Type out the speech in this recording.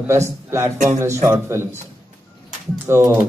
Best platform is short films. So.